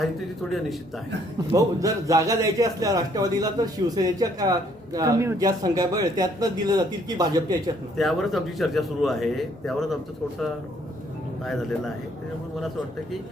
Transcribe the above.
महायुतीची थोडी अनिश्चितता आहे. भाऊ, जर जागा द्यायची असल्या राष्ट्रवादीला तर शिवसेनेच्या ज्या संख्याबळ आहे त्यातनं दिलं जातील की भाजपच्या याच्यातनं? त्यावरच आमची चर्चा सुरू आहे, त्यावरच आमचं थोडंसं काय झालेलं आहे. त्याच्यामुळे मला असं वाटतं की.